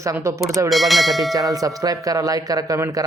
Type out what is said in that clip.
सांगतो. पुढचा व्हिडिओ बघण्यासाठी चॅनल सबस्क्राईब करा, लाईक करा, कमेंट करा.